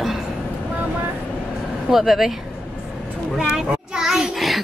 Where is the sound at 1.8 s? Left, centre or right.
Centre.